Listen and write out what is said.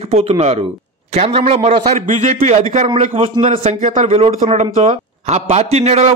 పోతున్నారు. కేంద్రంలో మరోసారి బీజేపీ అధికారంలోకి వస్తుందనే సంకేతాలు వెలువడుతుండటంతో ఆ పార్టీ నీడలో